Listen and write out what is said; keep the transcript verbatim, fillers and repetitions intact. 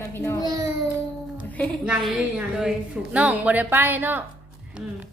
พี่น้อง นั่งนี่นั่ง โดย นี่ถูก น้องบ่ได้ไปเนาะ อืม